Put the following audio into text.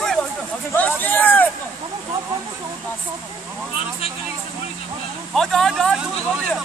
Hadi hadi hadi hadi.